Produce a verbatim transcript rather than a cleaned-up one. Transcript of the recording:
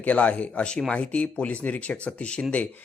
केला आहे, अशी माहिती पोलीस निरीक्षक सतीश शिंदे.